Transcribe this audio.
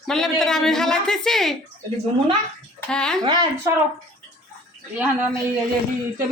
মানে ভিতরে আমি হালাইতেছি। না। হ্যাঁ। হ্যাঁ, সরো। এখানে আমি।